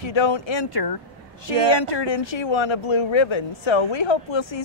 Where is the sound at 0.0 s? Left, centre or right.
Left.